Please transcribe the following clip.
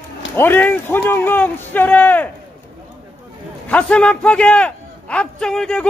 어린 소년공 시절에 가슴 아프게 앞장을 대고.